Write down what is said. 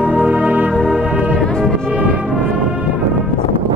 Det var også fascinerende.